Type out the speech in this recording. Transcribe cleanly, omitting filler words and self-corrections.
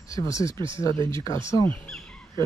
Se vocês precisarem da indicação, eu